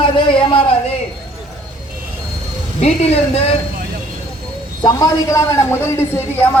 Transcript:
ஏமாறாதே. வீட்டிலிருந்து சம்பாதிக்கலாம் என முதலீடு செய்து ஏமாற.